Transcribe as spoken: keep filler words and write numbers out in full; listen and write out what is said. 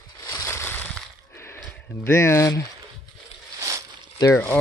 And then there are